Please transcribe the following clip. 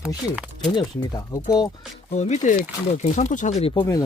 부실 전혀 없습니다. 없고 밑에 뭐 경상도 차들이 보면은.